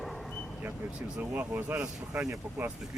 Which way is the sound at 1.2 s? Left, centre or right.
Right.